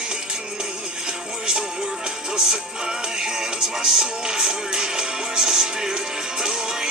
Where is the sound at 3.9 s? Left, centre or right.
Centre.